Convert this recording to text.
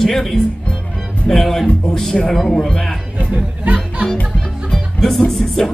Jammies, and I'm like, oh shit, I don't know where I'm at. This looks exactly.